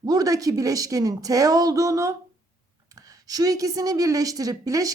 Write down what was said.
Buradaki bileşkenin T olduğunu, şu ikisini birleştirip bileşke